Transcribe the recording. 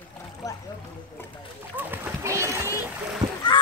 What?